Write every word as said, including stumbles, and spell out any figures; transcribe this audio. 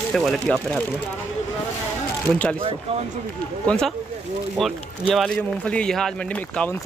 Quality आप मेरे हाथों में उनचालीस सौ। कौन सा? और ये वाली जो मूंगफली है यह आज मंडी में इक्यावन सौ।